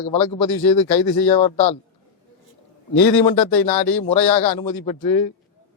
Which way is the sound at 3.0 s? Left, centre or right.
Left.